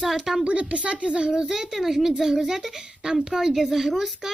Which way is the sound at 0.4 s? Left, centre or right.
Right.